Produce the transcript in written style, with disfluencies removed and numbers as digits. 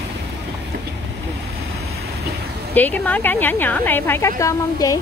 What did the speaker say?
Chị, cái mớ cá nhỏ nhỏ này phải cá cơm không chị?